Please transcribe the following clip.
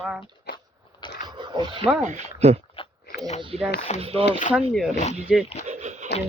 Osman. Hı. Biraz hızlı olsan diyorum. Bize.